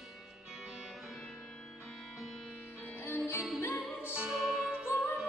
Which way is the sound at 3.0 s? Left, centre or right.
Left.